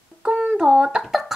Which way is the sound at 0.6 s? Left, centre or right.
Centre.